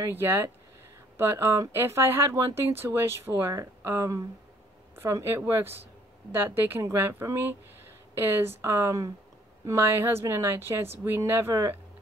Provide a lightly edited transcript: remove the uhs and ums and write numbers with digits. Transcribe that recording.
Yet, but if I had one thing to wish for from It Works that they can grant for me is my husband and I, Chance, we never